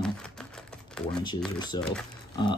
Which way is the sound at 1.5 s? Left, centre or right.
Centre.